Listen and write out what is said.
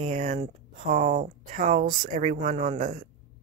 And Paul tells everyone on the